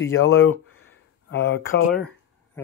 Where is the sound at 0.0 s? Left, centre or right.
Left.